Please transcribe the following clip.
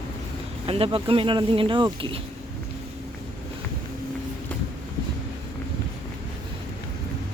அந்த பக்கமே நடந்தீங்கன்னா ஓகே.